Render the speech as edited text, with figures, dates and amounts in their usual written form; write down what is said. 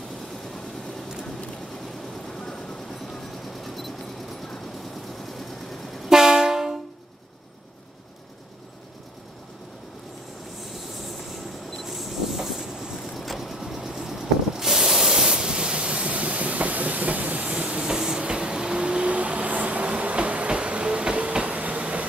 (no speech)